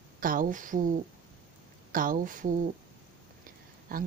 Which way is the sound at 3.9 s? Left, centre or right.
Right.